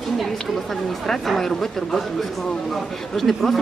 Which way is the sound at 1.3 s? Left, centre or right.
Centre.